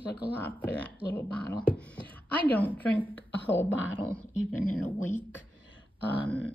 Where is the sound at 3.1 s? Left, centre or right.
Left.